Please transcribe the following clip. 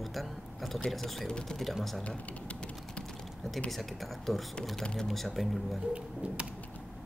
Urutan atau tidak sesuai urutan tidak masalah. Nanti bisa kita atur urutannya mau siapa yang duluan.